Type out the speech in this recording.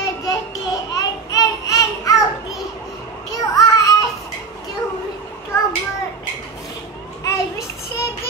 J K L M N O P Q R S T U V W A B C D.